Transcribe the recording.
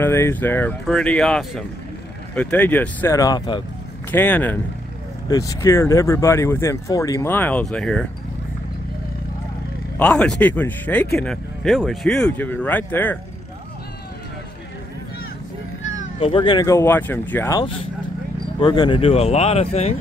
Of these, they're pretty awesome. But they just set off a cannon that scared everybody within 40 miles of here. I was even shaking it. It was huge. It was right there. But we're going to go watch them joust. We're going to do a lot of things.